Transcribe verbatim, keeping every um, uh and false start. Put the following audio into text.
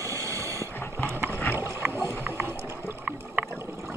(no speech)